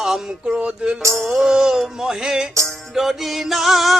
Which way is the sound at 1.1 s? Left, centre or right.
Centre.